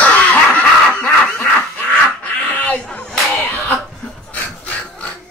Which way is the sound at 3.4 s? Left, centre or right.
Left.